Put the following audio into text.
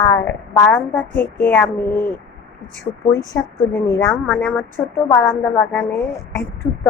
আর বারান্দা থেকে আমি কিছু পুঁই শাক তুলে নিলাম, মানে আমার ছোট্ট বারান্দা বাগানে একটু।